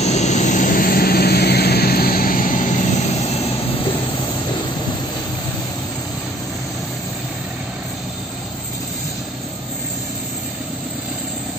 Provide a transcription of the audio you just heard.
(no speech)